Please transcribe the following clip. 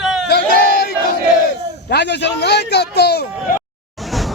జై జై కాంగ్రెస్. రాజేశ్వర నాయకత్వం.